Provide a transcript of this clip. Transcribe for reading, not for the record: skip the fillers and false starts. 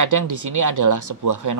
Kadang di sini adalah sebuah fenomena.